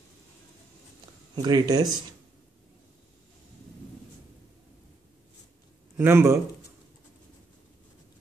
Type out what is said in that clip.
Greatest number.